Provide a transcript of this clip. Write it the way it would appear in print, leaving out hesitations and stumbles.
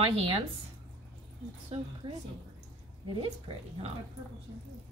My hands. It's so pretty. It is pretty, huh? Purple shampoo.